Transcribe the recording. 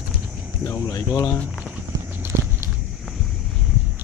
又嚟過啦。